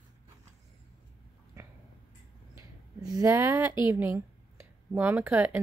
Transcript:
That evening, Mama cut and